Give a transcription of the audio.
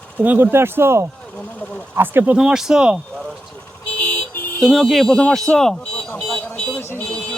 তুমি ঘুরতে আসছো? আজকে প্রথম আসছো? তুমিও কি প্রথম আসছো?